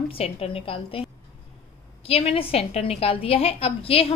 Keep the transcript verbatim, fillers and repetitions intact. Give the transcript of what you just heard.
हम सेंटर निकालते हैं। ये मैंने सेंटर निकाल दिया है। अब ये हम।